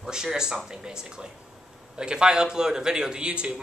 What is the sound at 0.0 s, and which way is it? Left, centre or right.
A man's voice, centre.